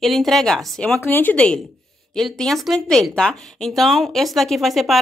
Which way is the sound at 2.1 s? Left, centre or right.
Centre.